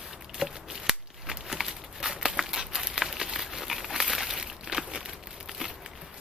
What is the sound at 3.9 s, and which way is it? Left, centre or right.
Crumpling, centre.